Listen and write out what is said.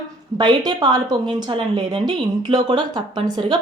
బయటే పాలు పొంగించాలని లేదండి, ఇంట్లో కూడా తప్పనిసరిగా.